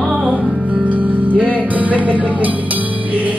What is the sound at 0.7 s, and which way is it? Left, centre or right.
Music, right.